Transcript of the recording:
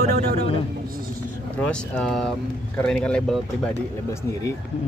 Terus karena ini kan label pribadi, label sendiri.